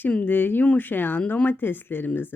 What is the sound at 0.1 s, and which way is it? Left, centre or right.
Speech, left.